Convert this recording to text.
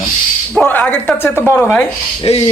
আগেরটার চেয়ে তো বড় ভাই। এই।